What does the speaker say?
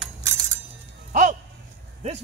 Halt! This